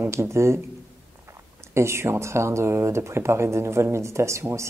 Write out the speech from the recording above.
Guidées et je suis en train de préparer des nouvelles méditations aussi.